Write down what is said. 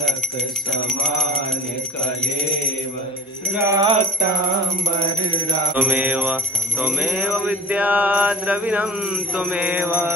समान कलेवर रातांबर। त्वमेव त्वमेव विद्या द्रविणं त्वमेव।